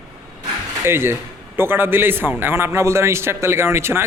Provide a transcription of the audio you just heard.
এই যে টোকাটা দিলেই সাউন্ড। এখন আপনারা বলতে পারেন স্টার্ট তাহলে কেন নিচ্ছে না?